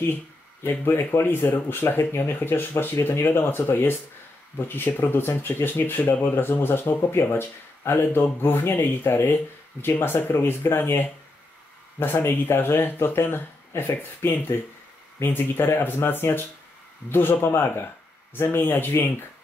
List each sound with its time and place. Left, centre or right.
0.7 s speech: left
17.5 s speech: left